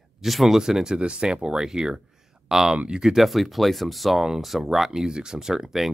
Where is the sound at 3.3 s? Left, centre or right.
Centre.